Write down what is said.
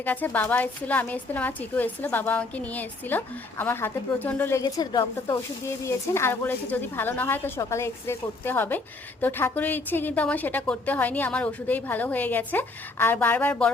কাছে বাবা এসেছিলো, আমি এসেছিলাম, আর চিকু এসেছিলো। বাবা আমাকে নিয়ে এসেছিলো। আমার হাতে প্রচণ্ড লেগেছে, ডক্টর তো ওষুধ দিয়ে দিয়েছেন আর বলেছে যদি ভালো না হয় তো সকালে এক্স রে করতে হবে। তো ঠাকুরের ইচ্ছে কিন্তু আমার সেটা করতে হয়নি, আমার ওষুধেই ভালো হয়ে গেছে। আর বারবার বড়।